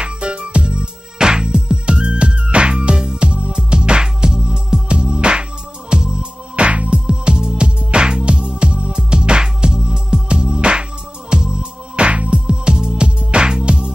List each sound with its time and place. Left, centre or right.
0.0 s music: right
6.6 s music: right
7.1 s music: right
11.3 s music: right
12.0 s music: right
12.9 s music: right